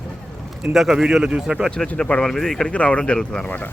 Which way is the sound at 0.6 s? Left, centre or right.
Centre.